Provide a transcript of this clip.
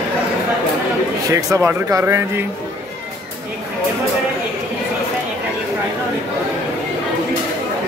शेख साहब ऑर्डर कर रहे हैं जी।